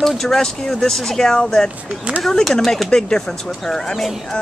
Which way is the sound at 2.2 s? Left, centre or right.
Centre.